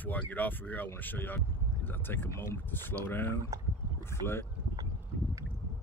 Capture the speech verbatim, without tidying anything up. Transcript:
Before I get off of here, I wanna show y'all as I take a moment to slow down, reflect.